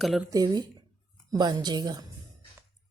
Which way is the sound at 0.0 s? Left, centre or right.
Centre.